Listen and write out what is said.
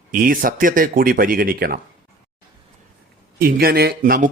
ഈ സത്യത്തെ കൂടി പരിഗണിക്കണം. ഇങ്ങനെ നമുക്ക്.